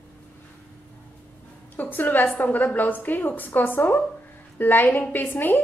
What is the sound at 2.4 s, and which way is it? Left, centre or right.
A woman's voice, left.